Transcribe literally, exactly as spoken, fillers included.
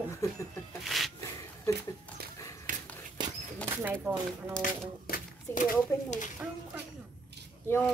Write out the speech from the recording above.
This is my phone. Ano? Sige, open mo. Ano ano? Yung